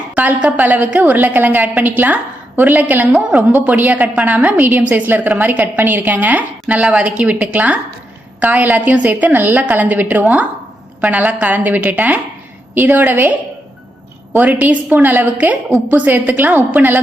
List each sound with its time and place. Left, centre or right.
0.1 s a sound: right
0.4 s a woman's voice: right
14.3 s a woman's voice: right